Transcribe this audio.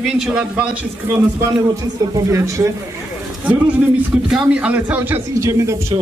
9 lat walczy z Kronospanem o czyste powietrze. Z różnymi skutkami, ale cały czas idziemy do przodu.